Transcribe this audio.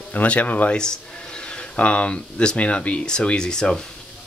Unless you have a vise, this may not be so easy. So.